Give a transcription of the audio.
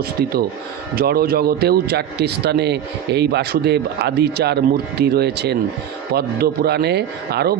অবস্থিত। জড়জগতেও চারটি স্থানে এই বাসুদেব আদি চার মূর্তি রয়েছেন। পদ্মপুরাণে আরও।